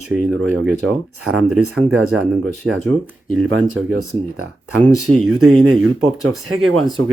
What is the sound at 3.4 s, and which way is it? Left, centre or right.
Speech, right.